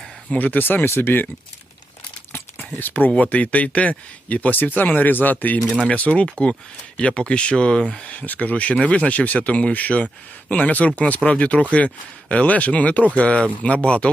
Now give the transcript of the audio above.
Можете самі собі спробувати і те, і те, і пластівцями нарізати, і на м'ясорубку. Я поки що, скажу, ще не визначився, тому що, ну, на м'ясорубку насправді трохи легше, ну не трохи, а набагато.